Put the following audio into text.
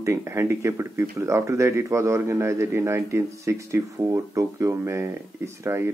Handicapped people. After that, it was organized in 1964 Tokyo में। Israel.